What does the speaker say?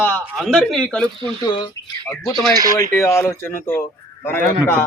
అందరినీ కలుపుకుంటూ అద్భుతమైనటువంటి ఆలోచనతో తన యొక్క.